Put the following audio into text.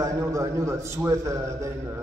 Niweḍ teswiɛt, dayen,